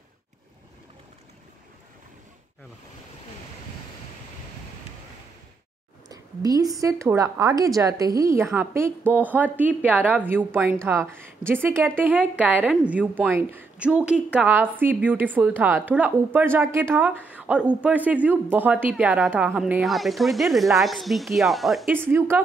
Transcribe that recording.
बीच से थोड़ा आगे जाते ही यहाँ पे एक बहुत ही प्यारा व्यू पॉइंट था जिसे कहते हैं Kieron view point, जो कि काफ़ी ब्यूटीफुल था। थोड़ा ऊपर जाके था और ऊपर से व्यू बहुत ही प्यारा था। हमने यहाँ पे थोड़ी देर रिलैक्स भी किया और इस व्यू का।